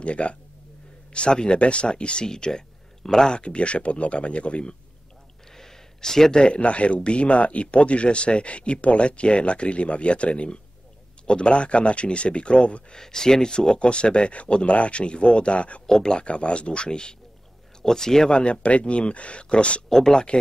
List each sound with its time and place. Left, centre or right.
0.0 s speech: left
2.2 s speech: left
3.3 s speech: left
5.5 s a sound: centre
6.3 s speech: left
12.9 s speech: centre
13.7 s speech: left
15.9 s speech: left
16.2 s speech: left
17.8 s speech: centre
18.3 s speech: left
19.9 s speech: centre